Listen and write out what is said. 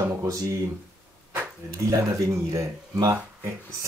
Così, di là da venire, ma è